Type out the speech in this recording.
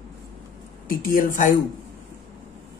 TTL 5.